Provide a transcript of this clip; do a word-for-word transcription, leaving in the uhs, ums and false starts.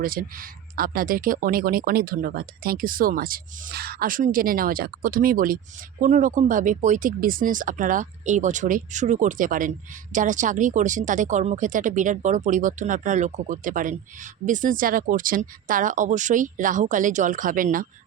করেছেন, আপনাদেরকে অনেক অনেক অনেক ধন্যবাদ। Thank you so much. আসুন জেনে নেওয়া যাক। প্রথমেই বলি, কোনো রকমভাবে পৈতৃক বিজনেস আপনারা এই বছরে শুরু করতে পারেন। যারা চাকরি করেছেন তাদের কর্মক্ষেত্রে একটা বিরাট বড় পরিবর্তন আপনারা লক্ষ্য করতে পারেন। বিজনেস যারা করছেন তারা অবশ্যই রাহুকালে জল খাবেন না।